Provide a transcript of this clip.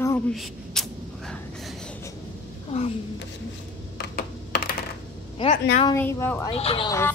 Yep, now they will like it.